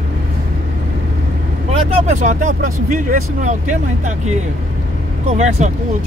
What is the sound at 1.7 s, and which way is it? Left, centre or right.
Vehicle, right.